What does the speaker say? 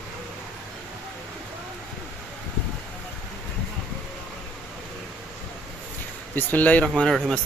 বিসমিল্লাহির রহমানির রহিম।